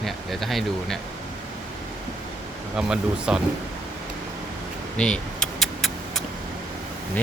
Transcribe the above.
เนี่ยเดี๋ยวจะให้ดูเนี่ย แล้วก็มาดูซอน นี่